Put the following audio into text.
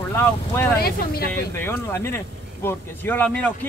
Lado fuera eso, mira, de donde yo no la mire, porque si yo la miro aquí.